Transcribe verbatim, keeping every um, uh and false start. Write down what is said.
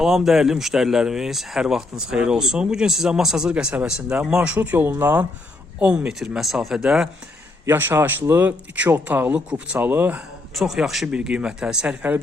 Salam dəyərli müştərilərimiz, hər vaxtınız xeyir olsun. Bu gün sizə Masazır qəsəbəsində marşrut yolundan on metr məsafədə yaşayışlı, iki otaqlı, kupçalı, çox yaxşı bir qiymətə, sərfəli.